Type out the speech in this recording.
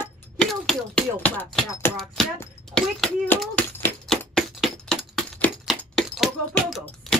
Heel, heel, heel, flap, step, rock, step. Quick heels. Ogopogo.